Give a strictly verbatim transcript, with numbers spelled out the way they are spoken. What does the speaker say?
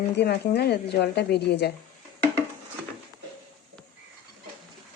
দিয়ে মাখিয়ে নিলাম যাতে জলটা বেরিয়ে যায়।